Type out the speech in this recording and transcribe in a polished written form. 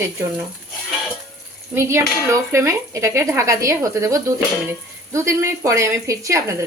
জন্য। Medium to low ফ্লেমে এটাকে ঢাকা দিয়ে হতে দেবো 2-3 মিনিট। 2-3 মিনিট পরে আমি ফিরছি আপনাদের।